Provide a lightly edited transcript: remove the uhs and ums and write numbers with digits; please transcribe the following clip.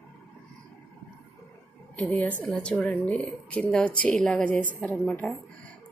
ఇది అసలు చూడండి, కింద వచ్చి ఇలాగ చేశారనమాట.